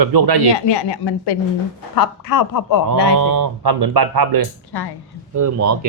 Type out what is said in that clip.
แบบโยกได้อีก เนี่ยมันเป็นพับเข้าพับออกได้สิ อ๋อพับเหมือนบานพับเลย ใช่ เออหมอเก่ง